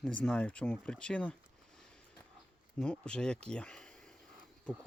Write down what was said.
Не знаю, в чому причина. Ну, вже як є.